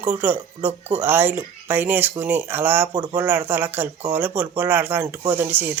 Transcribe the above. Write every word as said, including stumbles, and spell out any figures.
ఇంకొక డొక్కు ఆయిల్ పైన వేసుకుని అలా పొడి పొడిలాడుతూ అలా కలుపుకోవాలి. పొడి పొడిలాడుతూ అంటుకోదండి చేతి.